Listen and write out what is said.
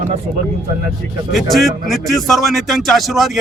सोबत घेऊन चालण्याची कसरत निश्चित निश्चित सर्व नेत्यांचे आशीर्वाद.